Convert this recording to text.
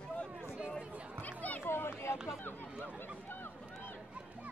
Forward, Liam. Come.